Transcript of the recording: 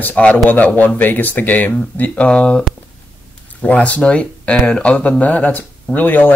Ottawa that won Vegas the game last night. And other than that, that's really all.